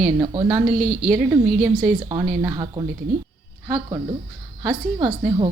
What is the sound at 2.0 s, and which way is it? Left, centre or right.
A woman's voice, centre.